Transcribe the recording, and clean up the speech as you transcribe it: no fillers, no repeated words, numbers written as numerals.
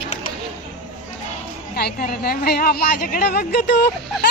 काय खरं नाही भैया, माझ्याकडे बघ ग तू.